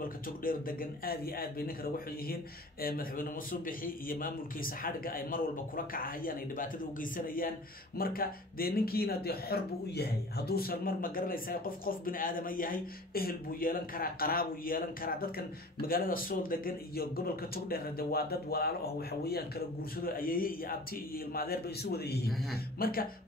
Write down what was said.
Gobolka Togdheer degan aad iyo aad bay ninkan uga xun yihiin Madaxweyne Muuse Bixi iyo maamulkiisa xadhigga ay mar walba kula kacahayaan, ay dhibaatada u geysanayaan. Marka dee ninkiina dee xor buu u yahay, hadduusan mar ma garanaysaa qof bini aadama yahay, ehel buu yeelan karaa, qaraabuu yeelan karaa. Dadkan magaalada Sool degan iyo gobolka Togdheer de waa dad walaalo ah, waxa weeyaan kala guursado, ayeeye iyo abti iyo ilmaadeer bay isu wada yihiin. Marka.